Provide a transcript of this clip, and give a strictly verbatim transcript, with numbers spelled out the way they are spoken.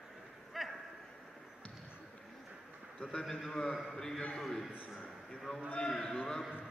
Татами два приготовиться. Иналдиев Зураб.